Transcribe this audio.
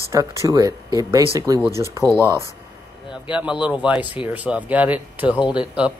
Stuck to it, it basically will just pull off. I've got my little vise here, so I've got it to hold it up.